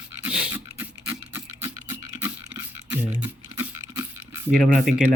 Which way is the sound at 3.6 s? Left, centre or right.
Centre.